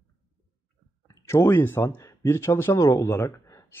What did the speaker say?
Çoğu insan bir çalışan olarak.